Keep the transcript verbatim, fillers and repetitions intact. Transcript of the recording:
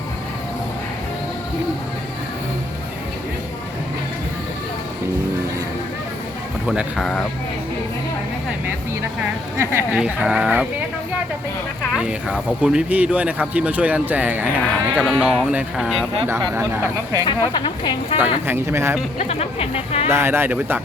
อืมขอโทษนะครับ ไม่ใส่แมสตีนะคะ นี่ครับ เมสน้องยอดจะตีนะคะ นี่ครับขอบคุณพี่ๆด้วยนะครับ ที่มาช่วยกันแจกอาหารให้กับน้องๆนะครับบรรดาหัวหน้างาน ตักน้ำแข็งครับ ตักน้ำแข็งค่ะ ตักน้ำแข็งใช่ไหมครับ แล้วตักน้ำแข็งนะคะ ได้ได้เดี๋ยวไปตัก